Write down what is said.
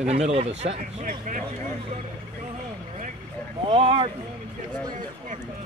In the middle of a sentence. Mark.